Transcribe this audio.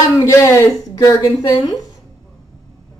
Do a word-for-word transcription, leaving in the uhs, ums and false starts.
Zemgus Girgensons.